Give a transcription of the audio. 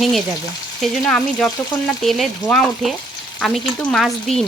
ভেঙে যাবে। সেই জন্য আমি যতক্ষণ না তেলে ধোঁয়া ওঠে আমি কিন্তু মাছ দিই।